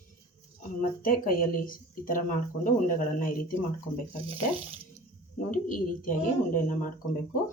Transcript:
ಮತ್ತು ಕೈಯಲ್ಲಿ ಈ ಥರ ಮಾಡಿಕೊಂಡು ಉಂಡೆಗಳನ್ನು ಈ ರೀತಿ ಮಾಡ್ಕೊಬೇಕಾಗುತ್ತೆ. ನೋಡಿ, ಈ ರೀತಿಯಾಗಿ ಉಂಡೆಯನ್ನು ಮಾಡ್ಕೊಬೇಕು.